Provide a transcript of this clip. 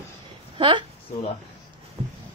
ฮะ สู้เหรอ